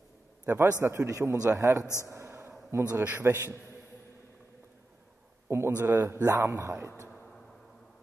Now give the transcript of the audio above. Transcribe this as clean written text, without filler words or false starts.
Er weiß natürlich um unser Herz, um unsere Schwächen, um unsere Lahmheit.